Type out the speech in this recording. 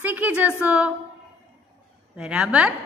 શીખી જશો, બરાબર?